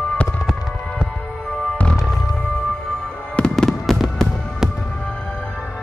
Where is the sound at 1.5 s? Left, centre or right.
Left.